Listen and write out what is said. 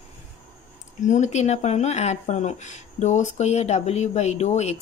மூணுத்தையும் என்ன பண்ணணும்? ஆட் பண்ணணும். Doh square w by doh x.